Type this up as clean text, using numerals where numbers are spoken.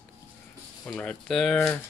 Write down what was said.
One right there.